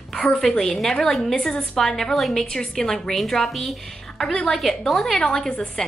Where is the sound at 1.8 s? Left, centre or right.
Centre.